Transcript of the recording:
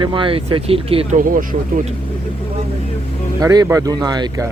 Тримаються тільки того, що тут риба дунайка.